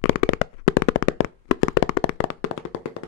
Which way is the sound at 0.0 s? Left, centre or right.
Left.